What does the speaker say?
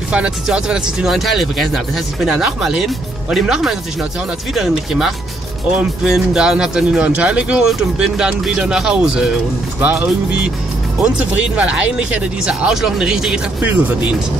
Gefahren, hat sich so aus, dass ich die neuen Teile vergessen habe. Das heißt, ich bin da nochmal hin, wollte ihm nochmal auf die Schnauze hauen, hat's wieder nicht gemacht. Und hab dann die neuen Teile geholt und bin dann wieder nach Hause und war irgendwie unzufrieden, weil eigentlich hätte dieser Arschloch eine richtige Tracht Prügel verdient.